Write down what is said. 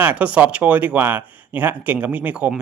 ากทดสอบโชว์เลยดีกว่านี่ฮะเก่งกับมีดไม่คม